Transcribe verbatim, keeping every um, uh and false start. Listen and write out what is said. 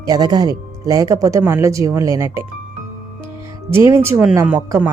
ఎదగాలి, లేకపోతే మనలో జీవం లేనట్టే. జీవించి ఉన్న మొక్క.